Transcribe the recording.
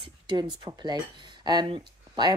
Doing this properly. But I am